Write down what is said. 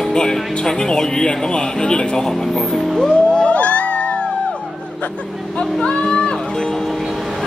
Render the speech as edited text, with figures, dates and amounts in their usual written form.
都係唱啲外語嘅，咁啊一於嚟首韓文歌先。